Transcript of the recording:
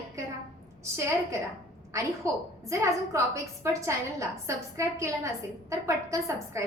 करा, शेअर करा आणि हो, जर अजून क्रॉप एक्सपर्ट चॅनलला सबस्क्राईब केलं नसेल तर पटकन सबस्क्राईब.